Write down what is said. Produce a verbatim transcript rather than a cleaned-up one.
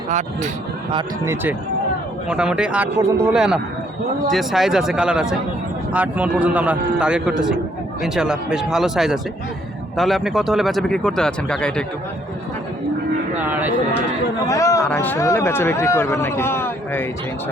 আট আট নিচে, মোটামুটি আট পর্যন্ত হলে এনাফ। যে সাইজ আছে, কালার আছে, আট মন পর্যন্ত আমরা টার্গেট করতেছি ইনশাল্লাহ। বেশ ভালো সাইজ আছে। তাহলে আপনি কত হলে বেচা বিক্রি করতে যাচ্ছেন কাকা এটা একটু? আড়াইশো। আড়াইশো হলে বেচা বিক্রি করবেন নাকি? এই যে ইনশাল্লাহ।